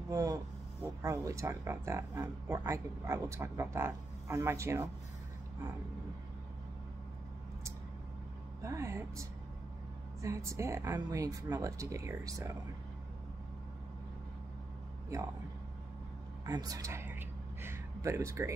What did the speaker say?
We'll probably talk about that, or I will talk about that on my channel. But that's it. I'm waiting for my Lyft to get here, so y'all, I'm so tired, but it was great.